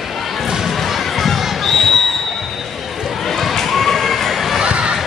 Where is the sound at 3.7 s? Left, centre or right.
Centre.